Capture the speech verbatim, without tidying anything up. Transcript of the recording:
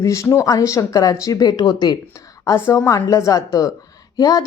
विष्णू आणि शंकरांची भेट होते असं मानलं जातं. ह्या.